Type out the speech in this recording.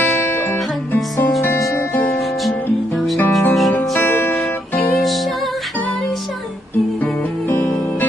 多盼能送君千里，直到山穷水尽，一生和你相依。